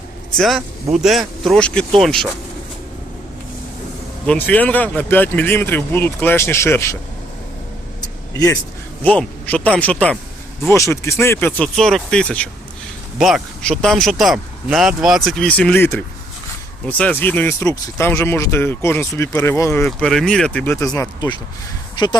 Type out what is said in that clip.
Ця буде трошки тонша. Донфенга на 5 мм будуть клешні ширше. Єсть. ВОМ, що там, що там. Двошвидкісний 540 тисяч. Бак, що там, що там, на 28 літрів. Ну це згідно інструкції. Там вже можете кожен собі переміряти і будете знати точно. Що там.